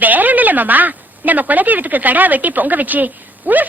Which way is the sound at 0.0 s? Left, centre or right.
Right.